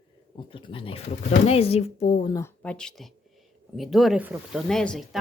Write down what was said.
Отут в мене і фруктонезів повно, бачите, помідори, фруктонези.